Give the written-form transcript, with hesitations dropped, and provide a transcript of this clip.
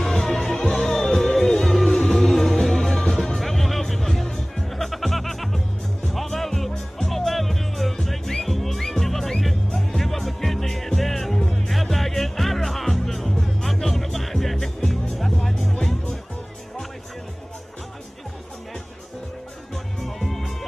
That won't help you much. All that'll do is make me give up a kidney, and then after I get out of the hospital, I'm coming to find you. That's why I need to wait to go to full speed. Why waste the energy? It's just semantics. I'm just going through the motions.